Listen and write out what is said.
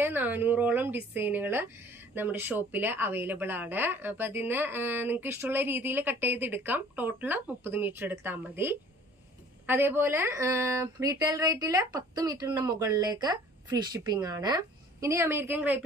400ഓളം ഡിസൈനുകൾ നമ്മുടെ ഷോപ്പിൽ അവൈലബിൾ ആണ്. അപ്പൊ അതിന് നിങ്ങൾക്ക് ഇഷ്ടമുള്ള രീതിയിൽ കട്ട് ചെയ്തെടുക്കാം. ടോട്ടൽ 30 മീറ്റർ എടുത്താൽ മതി. അതേപോലെ റീറ്റെയിൽ റേറ്റിൽ 10 മീറ്ററിന്റെ മുകളിലേക്ക് ഫ്രീ ഷിപ്പിംഗ് ആണ്. ഇനി അമേരിക്കൻ ക്രേപ്പിൽ.